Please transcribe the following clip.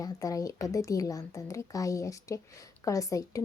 ಆ ಥರ ಪದ್ಧತಿ ಇಲ್ಲ ಅಂತಂದರೆ ಕಾಯಿ ಅಷ್ಟೇ ಕಳಸ ಇಟ್ಟು.